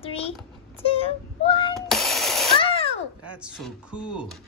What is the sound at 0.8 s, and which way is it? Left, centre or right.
Child singing, centre.